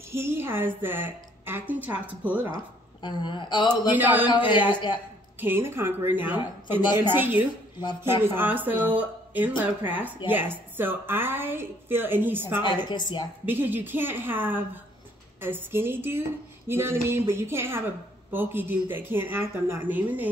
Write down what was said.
He has the acting chops to pull it off. Oh, you know him as Kang the Conqueror now in the MCU. He was also in Lovecraft. Yeah. Yes. So I feel, and he's solid. Atticus, yeah. Because you can't have a skinny dude, you know what I mean? But you can't have a bulky dude that can't act. I'm not naming names.